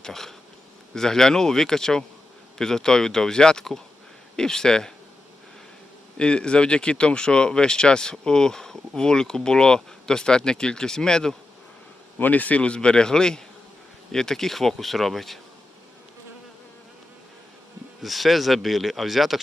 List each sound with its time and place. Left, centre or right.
0.0 s speech: centre
6.1 s speech: centre
12.2 s speech: left; by 15.4 s centre
18.0 s speech: centre